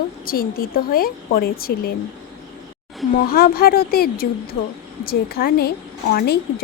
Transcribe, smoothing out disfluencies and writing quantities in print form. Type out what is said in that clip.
চিন্তিত হয়ে পড়েছিলেন। মহাভারতের যুদ্ধ, যেখানে অনেক।